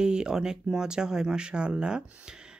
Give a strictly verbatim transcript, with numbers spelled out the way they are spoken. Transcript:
অনেক মজা হয় মাশাআল্লাহ।